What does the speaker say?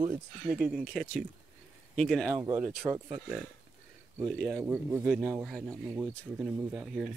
Woods. This nigga gonna catch you. He ain't gonna outrun a truck. Fuck that. But yeah, we're good now. We're hiding out in the woods. We're gonna move out here in a